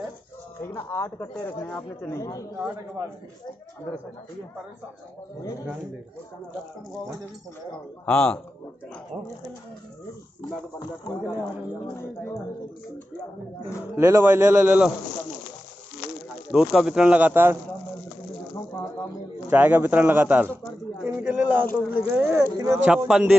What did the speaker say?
ठीक ना, 8 कट्टे रखने हैं आपने चने के अंदर रख लेना, ठीक है। हाँ ले लो भाई, ले लो ले लो। दूध का वितरण लगातार, चाय का वितरण लगातार। इनके लिए ला तो लिखे 56 दिन।